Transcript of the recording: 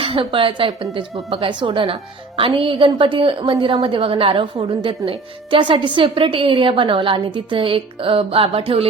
पळायचं आहे, पण त्याचे पप्पा काय सोडना. आणि गणपती मंदिरामध्ये बघा नारळ फोडून देत नाही, त्यासाठी सेपरेट एरिया बनवला आणि तिथं एक बाबा ठेवले.